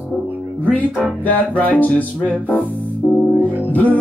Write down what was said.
Reap that righteous riff. Blue.